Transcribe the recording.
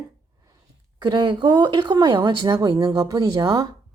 그리고 1,0을 지나고 있는 것 뿐이죠.